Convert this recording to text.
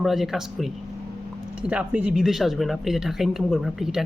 আমরা যে কাজ করি, কিন্তু আপনি যে বিদেশে আসবেন, আপনি যে টাকা ইনকাম করবেন, আপনি কি টাকা